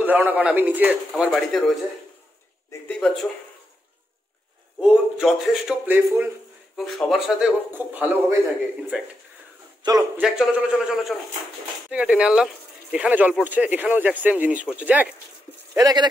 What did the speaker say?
ধারণা, কারণ আমি নিচে আমার বাড়িতে রয়েছে, দেখতেই পাচ্ছ। ও যথেষ্ট প্লেফুল এবং সবার সাথে ও খুব ভালোভাবেই থাকে ইনফ্যাক্ট। চলো জ্যাক, চলো চলো চলো চলো চলো। ঠিক আছে, টেনে আনলাম। এখানে জল পড়ছে, এখানেও জ্যাক সেম জিনিস করছে। জ্যাক, এ দেখ, এ দেখ।